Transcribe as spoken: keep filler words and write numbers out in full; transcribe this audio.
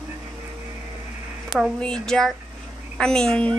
Probably Jack. I mean.